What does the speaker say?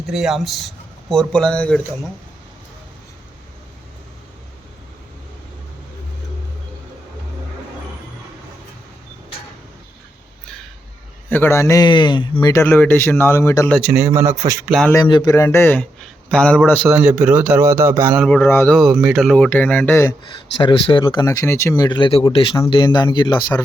3 alms 4 pole అనేది పెడతాము. ఇక్కడ అన్ని మీటర్లు పెట్టేసి 4 మీటర్లు వచ్చినాయి. మనకు ఫస్ట్ ప్లాన్లో ఏం చెప్పారంటే ప్యానల్ బోర్డ్ వస్తుందని చెప్పారు. తర్వాత ప్యానల్ బోర్డు రాదు, మీటర్లు కొట్టేయండి అంటే సర్వీస్ వైర్లు కనెక్షన్ ఇచ్చి మీటర్లు అయితే కొట్టేసినాం. దేని దానికి ఇట్లా.